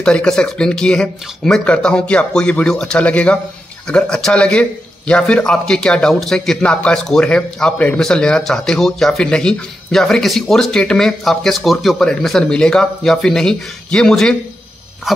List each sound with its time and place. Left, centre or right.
0.0 s speech: centre
15.1 s dog: centre